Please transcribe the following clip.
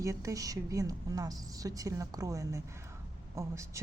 Є те, що він у нас суцільно кроєний.